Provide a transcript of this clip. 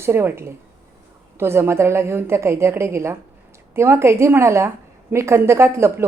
आश्चर्य वाटले. तो जमादाराला घेऊन त्या कैद्याकडे गेला. तेव्हा कैदी म्हणाला, मी खंदकात लपलो.